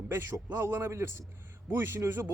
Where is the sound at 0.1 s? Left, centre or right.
Right.